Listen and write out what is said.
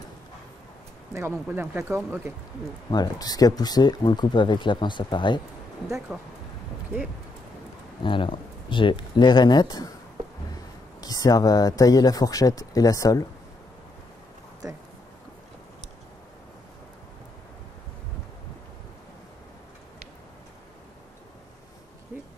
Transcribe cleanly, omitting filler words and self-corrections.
D'accord, donc la corne, ok. Voilà, tout ce qui a poussé, on le coupe avec la pince à parer. D'accord, ok. Alors, j'ai les rainettes qui servent à tailler la fourchette et la sole.